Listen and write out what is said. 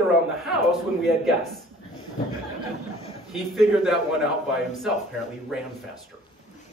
Around the house when we had guests. He figured that one out by himself. Apparently he ran faster.